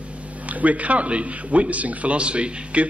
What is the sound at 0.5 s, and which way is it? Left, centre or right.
A man's voice, right.